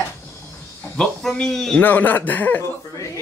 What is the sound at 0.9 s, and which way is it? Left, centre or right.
Speech, centre.